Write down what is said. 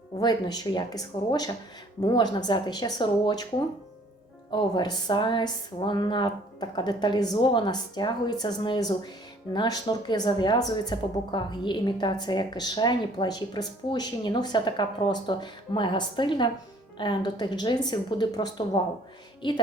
Видно, що якість хороша. Можна взяти ще сорочку. Оверсайз, вона така деталізована, стягується знизу, на шнурки зав'язуються по боках, є імітація кишені, плечі приспущені, ну вся така просто мега стильна. До тих джинсів буде просто вау. І